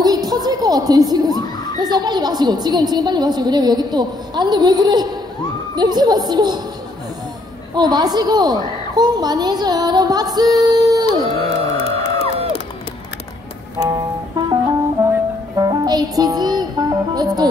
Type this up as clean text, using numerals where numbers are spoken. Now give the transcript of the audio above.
목이 터질 것 같아, 이 친구들. 그래서 빨리 마시고, 지금 빨리 마시고. 왜냐면 여기 또, 안 돼, 왜 그래? 냄새 맡지 마. 마시고, 호응 많이 해줘요. 여러분, 박수! 에이티즈, let's go.